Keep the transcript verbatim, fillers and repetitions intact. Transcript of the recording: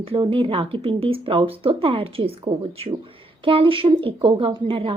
ఇంట్లోనే రాగి పిండి స్ప్రౌట్స్తో తయారు చేసుకోవచ్చు. కాల్షియం ఎక్కువగా ఉన్న.